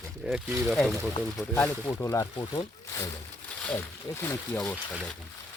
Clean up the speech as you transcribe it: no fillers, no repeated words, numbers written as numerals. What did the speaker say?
একই রকম পটল পড়ে খালি পটল আর পটল। এই দেখেন, এই এখানে কি অবস্থা দেখেন।